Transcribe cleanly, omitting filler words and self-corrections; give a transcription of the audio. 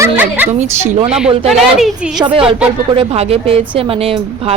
একদমই ছিল না বলতে গেলে। সবাই অল্প অল্প করে ভাগে পেয়েছে, মানে ভাগ।